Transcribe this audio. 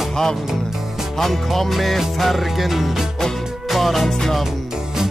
Havn. Han kom med fergen, og var hans navn.